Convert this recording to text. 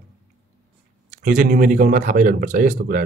यो चाहिँ न्युमेरिकलमा थाहा पाइरहनुपर्छ है यस्तो कुराहरू।